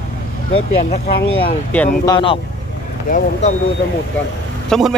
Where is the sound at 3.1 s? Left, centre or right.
Left.